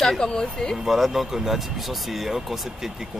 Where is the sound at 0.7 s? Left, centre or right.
Centre.